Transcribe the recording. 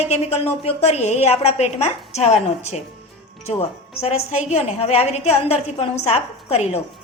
કેમિકલનો ઉપયોગ કરીએ એ આપણા પેટમાં જવાનો જ છે. જુઓ, સરસ થઈ ગયો ને? હવે આવી રીતે અંદરથી પણ હું સાફ કરી લઉં.